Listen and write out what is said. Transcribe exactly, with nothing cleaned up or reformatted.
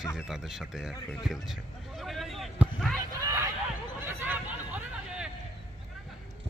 যে তাদের সাথে এক হয়ে খেলছে।